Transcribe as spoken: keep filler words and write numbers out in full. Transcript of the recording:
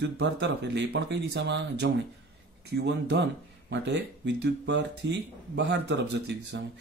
ભાર તરફ, એટલે એ પણ કઈ દિશામાં? જમણી. ક્યુ વન ધન માટે વિદ્યુત ભારથી બહાર તરફ જતી દિશામાં.